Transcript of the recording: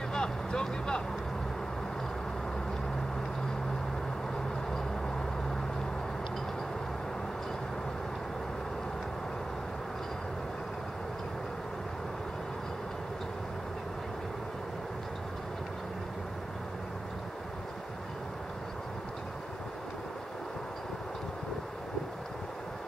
Give up. Don't give up.